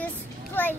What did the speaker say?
Play.